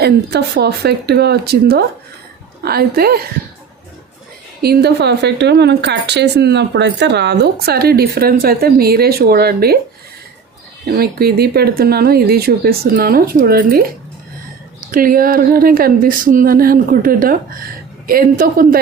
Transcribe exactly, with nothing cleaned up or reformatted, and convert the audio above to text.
ఎంత పర్ఫెక్ట్గా వచ్చిందో. అయితే ఇంత పర్ఫెక్ట్గా మనం కట్ చేసినప్పుడు అయితే రాదు. ఒకసారి డిఫరెన్స్ అయితే మీరే చూడండి. మీకు ఇది పెడుతున్నాను, ఇది చూపిస్తున్నాను, చూడండి. క్లియర్గానే కనిపిస్తుందని అనుకుంటున్నా. ఎంతో కొంత.